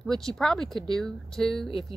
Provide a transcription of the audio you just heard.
Which you probably could do too if you